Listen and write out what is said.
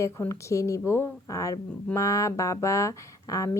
এখন খেয়ে নিব। আর মা, বাবা, আমি।